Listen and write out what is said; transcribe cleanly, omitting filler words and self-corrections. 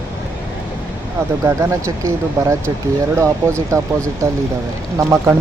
ಅದು ಗಗನಚುಕ್ಕಿ, ಇದು ಭರಚುಕ್ಕಿ, ಎರಡು ಆಪೋಸಿಟ್ ಆಪೋಸಿಟ್ ಅಲ್ಲಿ ಇದಾವೆ. ನಮ್ಮ ಕಣ್.